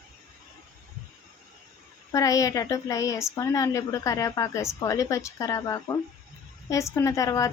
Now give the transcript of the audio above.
Fry అయ్యేటట్టు fry చేసుకొని దాంట్లో ఇప్పుడు కరివేపాకు వేసుకోవాలి. పచ్చి కరివేపాకు వేసుకున్న తర్వాత.